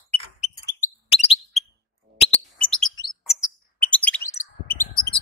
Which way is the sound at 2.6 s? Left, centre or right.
Centre.